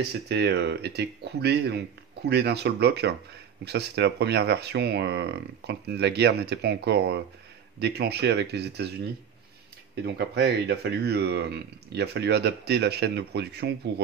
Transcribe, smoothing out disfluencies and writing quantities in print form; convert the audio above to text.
Était coulé, donc coulé d'un seul bloc. Donc ça, c'était la première version quand la guerre n'était pas encore déclenchée avec les États-Unis. Et donc après, il a fallu adapter la chaîne de production pour